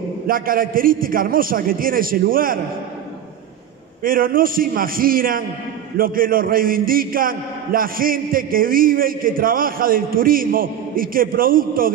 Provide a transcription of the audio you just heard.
La característica hermosa que tiene ese lugar. Pero no se imaginan lo que lo reivindican la gente que vive y que trabaja del turismo y que producto